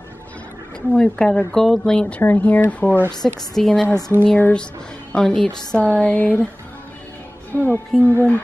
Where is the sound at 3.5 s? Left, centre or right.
Centre.